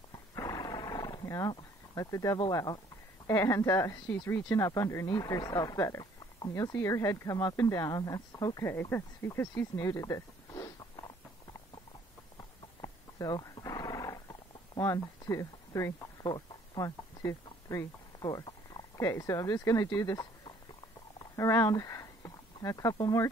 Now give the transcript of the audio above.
Yeah, let the devil out. And she's reaching up underneath herself better. And you'll see her head come up and down. That's okay. That's because she's new to this. So 1, 2, 3, 4. 1, 2, 3, 4. Okay, so I'm just going to do this around a couple more.